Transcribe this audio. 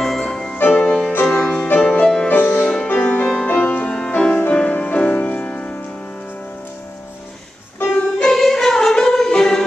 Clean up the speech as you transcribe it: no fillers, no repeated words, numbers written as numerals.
Iubirea lui.